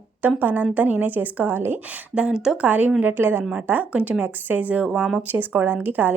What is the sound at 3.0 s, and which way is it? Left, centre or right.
A woman's voice, right.